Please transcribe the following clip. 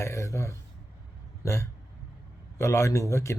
ก็ นะ ก็100ก็กิน